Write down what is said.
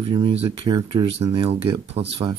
Your music characters and they'll get +5.